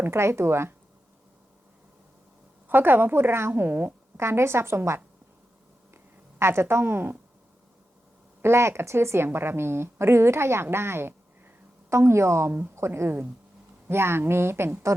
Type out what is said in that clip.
ใกล้ตัว ขอกลับมาพูดราหูการได้ทรัพย์สมบัติ อาจจะต้อง แลกกับชื่อเสียงบารมี หรือถ้าอยากได้ ต้องยอมคนอื่น อย่างนี้เป็นต้น